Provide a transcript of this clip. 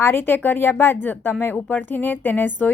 આ રીતે કર્યા બાદ તમે ઉપરથીને તેને સોય.